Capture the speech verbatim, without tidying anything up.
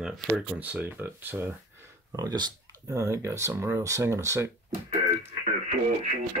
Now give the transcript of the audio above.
That frequency, but uh, I'll just uh, go somewhere else. Hang on a sec. Uh, four, four.